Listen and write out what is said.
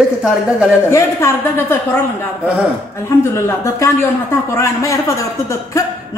Taarigda galeen. Geega taarigda galtay koralangaada. Alxamdulilah, dadkaan yoon hataa koraan ma erfada horta dadka.